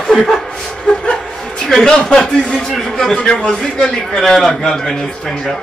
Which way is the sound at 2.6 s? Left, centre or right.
Centre.